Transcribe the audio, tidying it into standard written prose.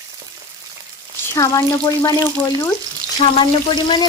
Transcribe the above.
সামান্য পরিমাণে হলুদ, সামান্য পরিমাণে।